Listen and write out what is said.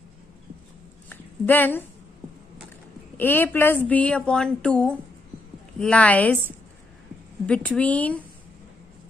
Then a plus b upon 2 lies between